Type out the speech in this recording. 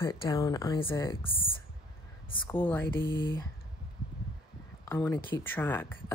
Put down Isaac's school ID. I want to keep track.